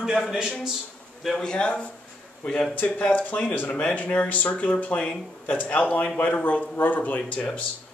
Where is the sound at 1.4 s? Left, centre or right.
Centre.